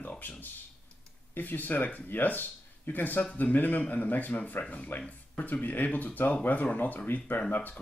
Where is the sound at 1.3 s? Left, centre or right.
Left.